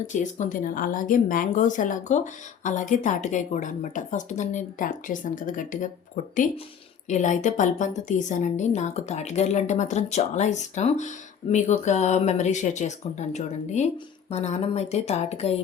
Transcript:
చేసుకొని తినాలి. అలాగే మ్యాంగోస్ ఎలాగో అలాగే తాటికాయ కూడా అనమాట. ఫస్ట్ దాన్ని ట్యాప్ చేశాను కదా, గట్టిగా కొట్టి ఇలా అయితే పల్పంతా తీసానండి. నాకు తాటిగారెలు అంటే మాత్రం చాలా ఇష్టం. మీకు ఒక మెమరీ షేర్ చేసుకుంటాను చూడండి. మా నాన్నమ్మ అయితే తాటికాయ